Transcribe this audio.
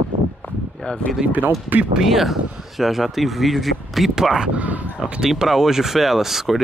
E a vida é empinar um pipinha. Já já tem vídeo de pipa. É o que tem pra hoje, felas. Acordei.